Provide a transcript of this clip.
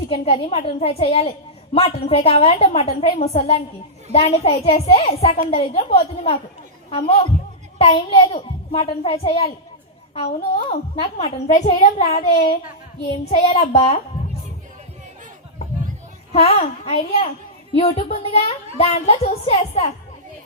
Chicken curry, mutton fry చేయాలి. Mutton fry కావాలంటే mutton fry ముసల్దానికి, దాన్ని ఫ్రై చేస్తే సగం దరిద్రం పోతుంది మాకు. అమ్మో, టైం లేదు, మటన్ ఫ్రై చేయాలి. అవును, నాకు మటన్ ఫ్రై చేయడం రాదే, ఏం చేయాలబ్బా? హా, ఐడియా, యూట్యూబ్ ఉందిగా, దాంట్లో చూసి చేస్తా.